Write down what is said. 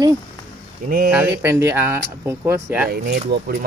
Ini kali pengen bungkus ya. Ya, ini 25